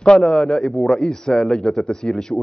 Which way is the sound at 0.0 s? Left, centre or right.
Centre.